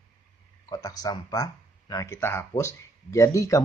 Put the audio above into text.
Kotak sampah. Nah, kita hapus. Jadi kamu